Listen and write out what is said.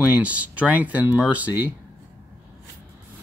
Between strength and mercy.